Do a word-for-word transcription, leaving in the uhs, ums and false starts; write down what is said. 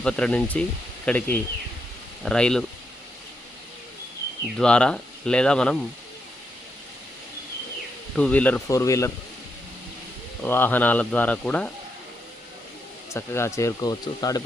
తాడిపత్రి నుంచి ఇక్కడికి రైలు ద్వారా లేదా మనం two wheeler, four wheeler వాహనాల ద్వారా కూడా చక్కగా చేరుకోవచ్చు. తాడిపత్రి.